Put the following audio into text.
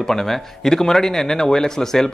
பண்ணுவேன். இதுக்கு முன்னாடி நான் என்னென்ன OLXல சேல்